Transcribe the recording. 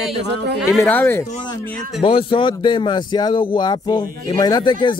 Y mira, ve, vos sos demasiado guapo. Imagínate que